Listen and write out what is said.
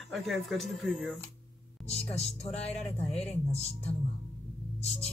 Okay, let's go to the preview. しかし、捕らえられたエレンが知ったのは、父。